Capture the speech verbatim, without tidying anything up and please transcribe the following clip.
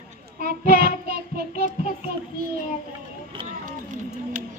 রাতে থেকে থেকে।